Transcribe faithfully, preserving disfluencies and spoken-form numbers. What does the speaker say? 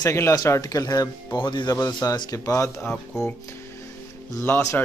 Second last article है, बहुत ही ज़बरदस्त है। इसके बाद आपको लास्ट।